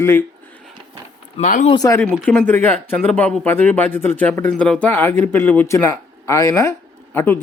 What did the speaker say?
నాలుగోసారి ముఖ్యమంత్రిగా చంద్రబాబు పదవి బాధ్యతలు చేపట్టిన తర్వాత ఆగిరిపల్లి వచ్చిన ఆయన అటు